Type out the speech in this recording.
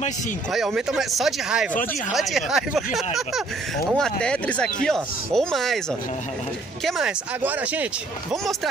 Mais 5. Aí, aumenta mais. Só de raiva. Só de raiva. Só de raiva. Só de raiva. Uma Tetris aqui, ó. Ou mais, ó. O que mais? Agora, gente, vamos mostrar.